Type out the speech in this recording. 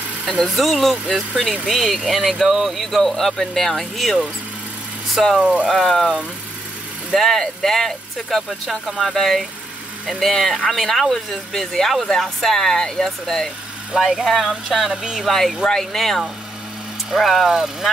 And the Zoo Loop is pretty big, and you go up and down hills. So that took up a chunk of my day. And then, I mean, I was just busy. I was outside yesterday, like how I'm trying to be like right now. Not